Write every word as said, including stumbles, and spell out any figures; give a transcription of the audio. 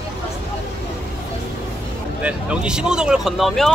네, 여기 신호등을 건너면.